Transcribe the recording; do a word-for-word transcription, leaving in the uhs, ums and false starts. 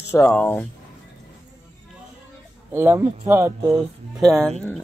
So let me try this pen.